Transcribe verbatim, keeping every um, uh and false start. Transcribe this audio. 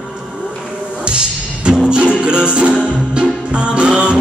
Молчит гроза, она.